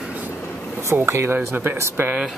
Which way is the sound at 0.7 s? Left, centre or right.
Right.